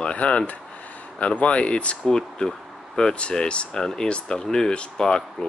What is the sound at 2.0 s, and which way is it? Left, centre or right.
Speech, centre.